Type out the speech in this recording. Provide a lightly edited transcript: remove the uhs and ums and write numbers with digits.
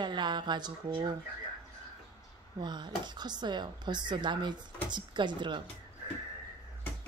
낳아가지고 와, 이렇게 컸어요. 벌써 남의 집까지 들어가고.